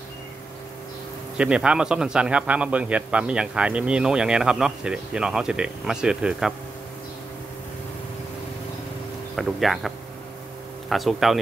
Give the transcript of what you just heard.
คลิปนี้พามาชมสั้นๆครับ พามาเบิ่งเห็ดว่ามีหยังขาย มีเมนูหยังแหน่นะครับเนาะ พี่น้องเฮาสิได้มาซื้อถืกครับ ปลาดุกย่างครับ ถ้าสุกเตานี่